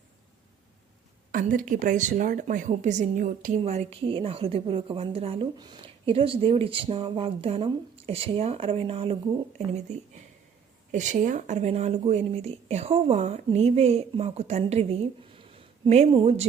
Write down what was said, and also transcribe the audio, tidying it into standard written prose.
అందరికీ praise Lord. My hope is in you team వారికి నా హృదయపూర్వక వందనాలు. ఈరోజు దేవుడిచ్చిన వాగ్దానం యెషయా 64:8. యెషయా 64:8. యెహోవా, నీవే మాకు తండ్రివి, మేము.